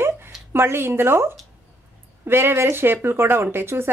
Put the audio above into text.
మళ్ళీ ఇందులో వేరే వేరే షేపులు కూడా ఉంటాయి. చూసారు.